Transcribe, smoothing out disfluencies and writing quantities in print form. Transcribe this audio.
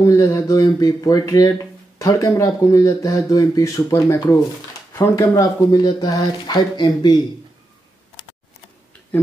मिल जाता है 2 MP portrait. Third camera आपको मिल जाता है 2 MP super macro. Front camera आपको मिल जाता है 5 MP।